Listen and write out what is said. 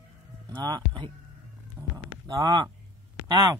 Đó. Đó. Thấy không?